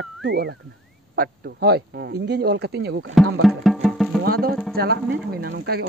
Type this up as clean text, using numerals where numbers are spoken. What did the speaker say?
ᱯᱟᱴᱴᱩ ᱚᱞ ᱟᱠᱟᱱᱟ᱾ ᱯᱟᱴᱴᱩ᱾ ᱦᱳᱭ, ᱤᱧ ᱜᱤᱧ ᱚᱞ ᱠᱟᱛᱮᱧ ᱟᱹᱜᱩ ᱠᱟᱜᱼᱟ ᱟᱢ ᱵᱟᱠᱷᱨᱟ᱾ ᱱᱚᱣᱟ ᱫᱚ ᱪᱟᱞᱟᱜ ᱢᱮ, ᱦᱩᱭᱱᱟ, ᱱᱚᱝᱠᱟ ᱜᱮ᱾